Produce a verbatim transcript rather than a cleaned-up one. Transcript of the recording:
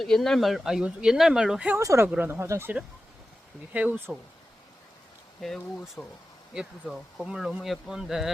옛날 말, 아, 요, 옛날 말로 해우소라 그러나 화장실을? 여기 해우소. 해우소. 예쁘죠? 건물 너무 예쁜데.